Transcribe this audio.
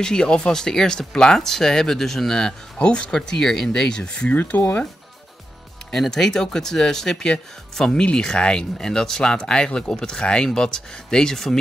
Zie je alvast de eerste plaats. Ze hebben dus een hoofdkwartier in deze vuurtoren. En het heet ook het stripje Familiegeheim. En dat slaat eigenlijk op het geheim wat deze familie